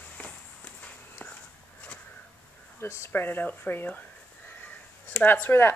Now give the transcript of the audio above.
Just spread it out for you. So that's where that